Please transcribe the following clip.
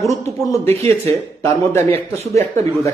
গুরুত্বপূর্ণ দেখিয়েছে, তার মধ্যে আমি শুধু একটা ভিডিও।